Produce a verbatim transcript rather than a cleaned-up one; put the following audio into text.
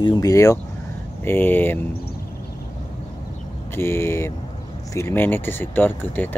Un video eh, que filmé en este sector que ustedes están.